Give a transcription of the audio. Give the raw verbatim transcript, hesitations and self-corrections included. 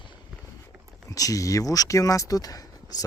Чиї вушки в нас тут?